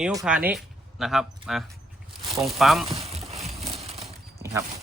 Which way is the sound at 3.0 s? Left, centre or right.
Centre.